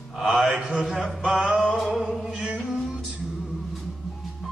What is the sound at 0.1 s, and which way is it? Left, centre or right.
Mantra, centre.